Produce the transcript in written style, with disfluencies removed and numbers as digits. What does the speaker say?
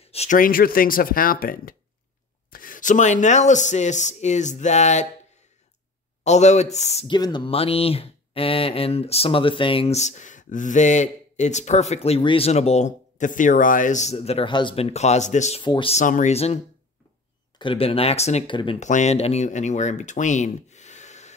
Stranger things have happened. So my analysis is that although it's given the money and some other things, that it's perfectly reasonable to theorize that her husband caused this for some reason. Could have been an accident, could have been planned, anywhere in between.